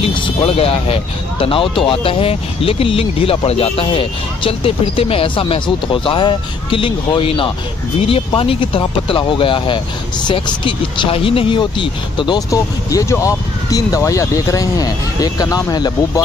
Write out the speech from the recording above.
लिंग सिकुड़ गया है, तनाव तो आता है लेकिन लिंग ढीला पड़ जाता है, चलते फिरते में ऐसा महसूस होता है कि लिंग हो ही ना, वीर्य पानी की तरह पतला हो गया है, सेक्स की इच्छा ही नहीं होती। तो दोस्तों ये जो आप तीन दवाइयाँ देख रहे हैं, एक का नाम है लबूब।